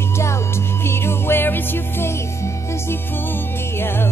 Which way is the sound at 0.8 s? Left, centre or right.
Left.